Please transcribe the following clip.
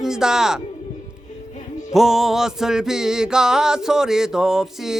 보슬비가 소리도 없이.